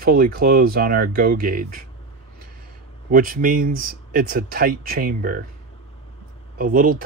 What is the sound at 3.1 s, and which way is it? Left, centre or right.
Speech, right.